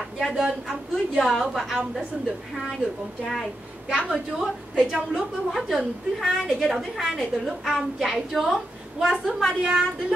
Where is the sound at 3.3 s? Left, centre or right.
Centre.